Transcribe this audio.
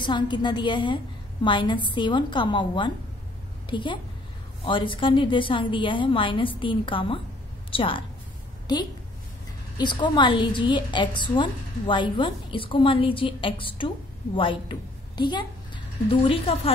निर्देशांक कितना दिया है -7, 1, ठीक है, और इसका निर्देशांक दिया है -3, 4, ठीक। इसको मान लीजिए x1 y1, इसको मान लीजिए x2 y2, ठीक है। दूरी का।